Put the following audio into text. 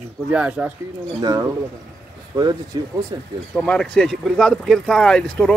Vou viajar, acho que não. Não. Foi auditivo, com certeza. Tomara que seja. Gurizada, porque ele estourou.